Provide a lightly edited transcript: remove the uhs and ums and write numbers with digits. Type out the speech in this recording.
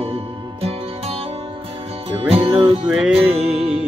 There ain't no grave.